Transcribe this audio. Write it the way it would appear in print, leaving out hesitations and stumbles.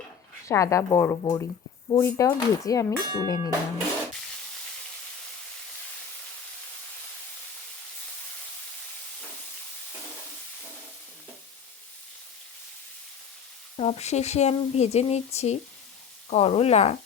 সাদা বড় বড়ি, বড়িটাও ভেজে আমি তুলে নিলাম। সব শেষে আমি ভেজে নিচ্ছি করলা।